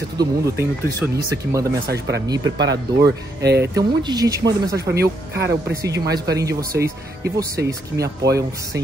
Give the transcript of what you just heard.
Todo mundo, tem nutricionista que manda mensagem pra mim, preparador, tem um monte de gente que manda mensagem pra mim. Eu, cara, eu preciso demais do carinho de vocês e vocês que me apoiam sempre.